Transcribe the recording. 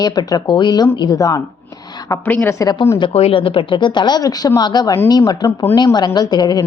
பெற்ற கோயிலும் இதுதான் அப்படிங்கிற சிறப்பும் இந்த கோயில் வந்து பெற்றிருக்கு. தல விருட்சமாக வன்னி மற்றும் புன்னை மரங்கள் திகழ்கின்றன.